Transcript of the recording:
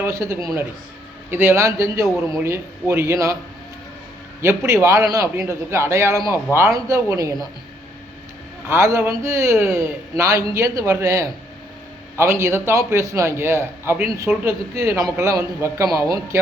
வருஷத்துக்கு முன்னாடி இதையெல்லாம் செஞ்ச ஒரு மொழி, ஒரு இனம், எப்படி வாழணும் அப்படின்றதுக்கு அடையாளமாக வாழ்ந்த ஒரு இனம். அதை வந்து நான் இங்கேருந்து வர்றேன், அவங்க இதைத்தான் பேசுனாங்க அப்படின்னு சொல்கிறதுக்கு நமக்கெல்லாம் வந்து வெட்கமாகவும்.